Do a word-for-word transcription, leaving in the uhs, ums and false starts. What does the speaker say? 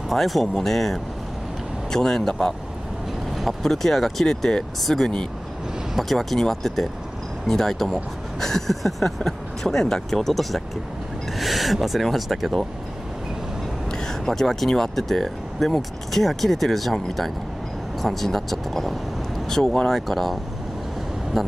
iPhone もね、去年だか Apple Care が切れてすぐにバキバキに割ってて、にだいとも。去年だっけ一昨年だっけ忘れましたけど、バキバキに割ってて、でもケア切れてるじゃんみたいな感じになっちゃったから、しょうがないから、なん